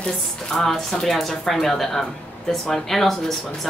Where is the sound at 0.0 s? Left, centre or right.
Centre.